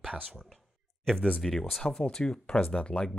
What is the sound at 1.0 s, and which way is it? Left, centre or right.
Speech, centre.